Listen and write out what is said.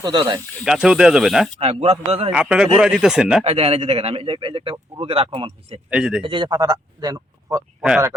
তো দেওয়া যায়। গাছেও দেওয়া যাবে না? হ্যাঁ, গোড়া তো দেওয়া যায়। আপনারা গোড়ায় দিতেছেন না? এই দেখেন, এই যে দেখেন, আমি এই যে একটা রোগের আক্রমণ হয়েছে। এই যে দেখেন। এই যে পাতাটা দেন, পাতার একটা।